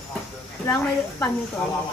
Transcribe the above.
Lang may panyo to.